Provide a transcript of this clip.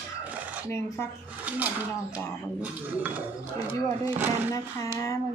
หนึ่งฟักพี่น้องพี่น้องจ๋าเบิ่งดู ยั่วๆด้วยกันนะคะ